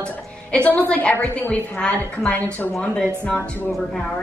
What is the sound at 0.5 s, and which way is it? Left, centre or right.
A woman's voice, centre.